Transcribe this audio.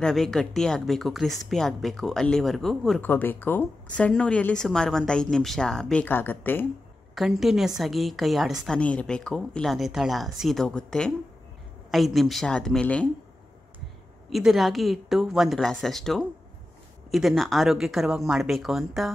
ರವೆ ಗಟ್ಟಿ ಆಗಬೇಕು, ಕ್ರಿಸ್ಪಿ ಆಗಬೇಕು, ಅಲ್ಲಿವರೆಗೂ ಹುರ್ಕೋಬೇಕು. ಸಣ್ಣ ಉರಿಯಲ್ಲಿ ಸುಮಾರು ಒಂದು 5 ನಿಮಿಷ ಬೇಕಾಗತ್ತೆ. ಕಂಟಿನ್ಯೂಸ್ ಆಗಿ ಕೈ ಆಡಿಸ್ತಾನೇ ಇರಬೇಕು, ಇಲ್ಲಾಂದರೆ ತಳ ಸೀದೋಗುತ್ತೆ. 5 ನಿಮಿಷ ಆದಮೇಲೆ ಇದು ರಾಗಿ ಹಿಟ್ಟು 1 ಗ್ಲಾಸಷ್ಟು. ಇದನ್ನು ಆರೋಗ್ಯಕರವಾಗಿ ಮಾಡಬೇಕು ಅಂತ.